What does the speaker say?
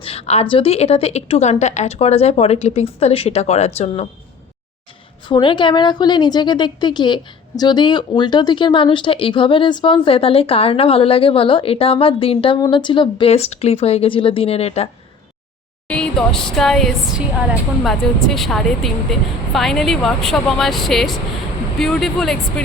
আর যদি এটাতে একটু গানটা অ্যাড করা যায় পরের ক্লিপিংস, তাহলে সেটা করার জন্য। ফোনের ক্যামেরা খুলে নিজেকে দেখতে গিয়ে যদি উল্টো দিকের মানুষটা এইভাবে রেসপন্স দেয়, তাহলে কার না ভালো লাগে বলো? এটা আমার দিনটা মনে হচ্ছিলো বেস্ট ক্লিপ হয়ে গেছিলো দিনের এটা। এই 10টায় এসছি আর এখন বাজে হচ্ছে 3:30। ফাইনালি ওয়ার্কশপ আমার শেষ। Beautiful experience.